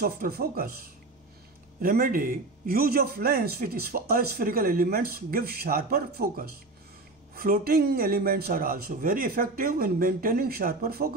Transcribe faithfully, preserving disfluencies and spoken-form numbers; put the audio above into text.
Softer focus. Remedy: use of lens with aspherical elements gives sharper focus. Floating elements are also very effective in maintaining sharper focus.